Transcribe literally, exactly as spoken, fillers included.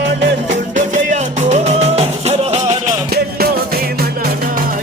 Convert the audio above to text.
ಜಯ ತೋರೋ ಹರ ಹರ ಬೆನ್ನೋ ಭೀಮನ.